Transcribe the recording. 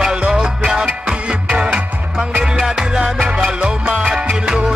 Love black people. Mangila Dilla never love Martin Luther.